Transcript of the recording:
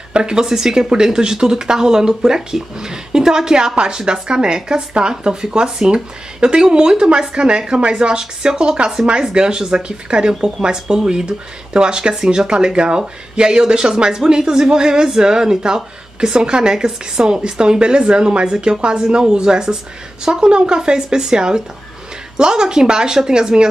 Para que vocês fiquem por dentro de tudo que tá rolando por aqui. Então aqui é a parte das canecas, tá? Então ficou assim. Eu tenho muito mais caneca, mas eu acho que se eu colocasse mais ganchos aqui, ficaria um pouco mais poluído. Então eu acho que assim já tá legal. E aí eu deixo as mais bonitas e vou revezando e tal, porque são canecas que estão embelezando, mas aqui eu quase não uso essas, só quando é um café especial e tal. Logo aqui embaixo eu tenho as minhas